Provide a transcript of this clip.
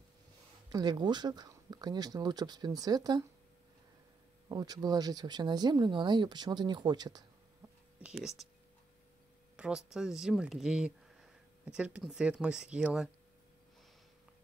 Лягушек. Конечно, лучше бы с пинцета. Лучше бы ложить вообще на землю, но она ее почему-то не хочет есть. Просто с земли. А теперь пинцет мой съела.